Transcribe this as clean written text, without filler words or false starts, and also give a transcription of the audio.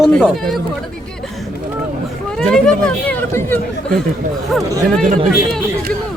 കോടതിക്ക് ഒരായിരം നന്ദി അർപ്പിക്കുന്നു. നന്ദി അർപ്പിക്കുന്നു.